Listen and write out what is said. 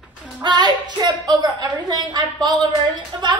I trip over everything. I fall over everything. If I